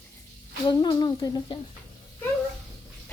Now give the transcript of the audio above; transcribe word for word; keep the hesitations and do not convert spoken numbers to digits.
เบิ่งน้องน้องตื่นแล้วจ้ะ.